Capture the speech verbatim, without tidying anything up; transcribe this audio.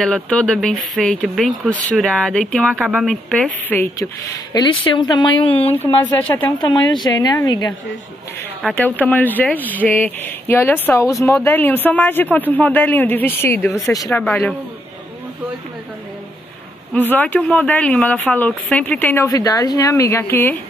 Ela toda bem feita, bem costurada e tem um acabamento perfeito. Eles têm um tamanho único, mas veste até um tamanho G, né, amiga? G G. Até o tamanho G G. E olha só, os modelinhos. São mais de quantos modelinhos de vestido vocês trabalham? Uns oito, mais ou menos. Uns oito modelinhos. Ela falou que sempre tem novidades, né, amiga, aqui?